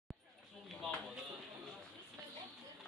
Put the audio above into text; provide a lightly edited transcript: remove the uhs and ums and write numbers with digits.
终于把我的。